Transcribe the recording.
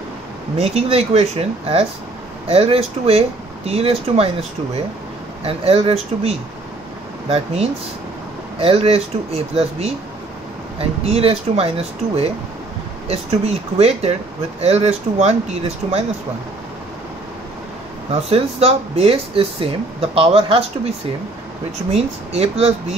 Making the equation as L raised to a, t raised to minus 2a and L raised to b. That means L raised to a plus b and t raised to minus 2a is to be equated with L raised to 1, t raised to minus 1. Now since the base is same, the power has to be same, which means a plus b.